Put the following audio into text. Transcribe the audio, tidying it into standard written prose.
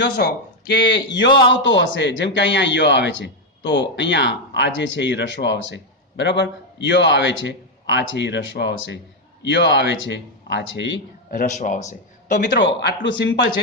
જોશો કે ય આવતો હશે, જેમ કે અહીંયા ય આવે છે તો અહીંયા આ જે છે એ રસ્વ આવશે, બરાબર? ય આવે છે, આ છે એ રસ્વ આવશે. ય આવે છે, આ છે એ રસ્વ આવશે. તો મિત્રો, આટલું સિમ્પલ છે.